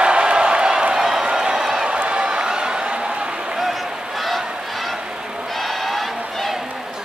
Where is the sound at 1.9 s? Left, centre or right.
Right.